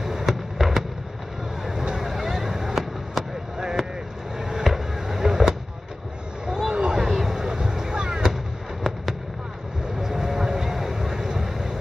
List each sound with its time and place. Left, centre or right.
0.0 s fireworks: centre
1.6 s vehicle: centre
3.5 s vehicle: right
4.4 s a sound: centre
6.7 s a sound: right
7.0 s vehicle: centre
9.9 s vehicle: centre